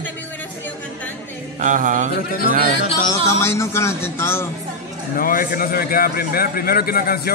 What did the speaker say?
También hubiera salido cantante. Ajá. Pero usted nunca ha cantado, Camay nunca lo ha intentado. No, es que no se me queda primero que una canción.